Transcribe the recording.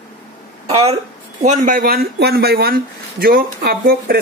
और one by one, one by one जो आपको।